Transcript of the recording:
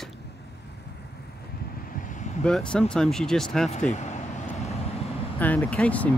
But sometimes you just have to. And a case in